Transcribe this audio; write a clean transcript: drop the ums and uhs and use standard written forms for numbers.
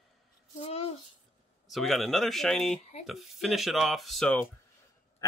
So we got another shiny to finish it off. So.